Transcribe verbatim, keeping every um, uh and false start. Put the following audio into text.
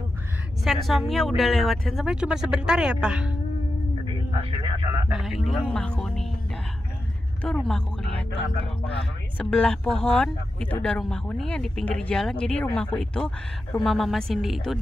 Sensomnya udah lewat, sensomnya cuma sebentar ya, Pak. Nah, ini rumahku nih, dah. Itu rumahku kelihatan tuh. Sebelah pohon itu udah rumahku nih yang di pinggir jalan. Jadi rumahku itu, rumah Mama Cindy itu.